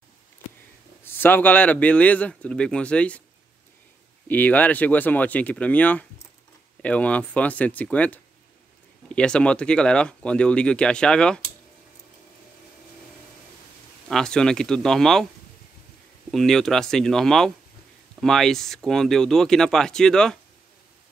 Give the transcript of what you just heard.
Salve galera, beleza? Tudo bem com vocês? E galera, chegou essa motinha aqui pra mim, ó. É uma Fan 150. E essa moto aqui, galera, ó, quando eu ligo aqui a chave, ó, aciona aqui tudo normal. O neutro acende normal. Mas quando eu dou aqui na partida, ó,